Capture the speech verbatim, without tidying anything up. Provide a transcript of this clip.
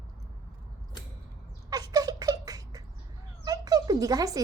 아이고 아이고 아이고 아이고 아이고 아이고 네가 할 수.